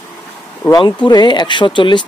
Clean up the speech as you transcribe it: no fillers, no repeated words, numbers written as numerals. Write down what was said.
রংপুরে 140।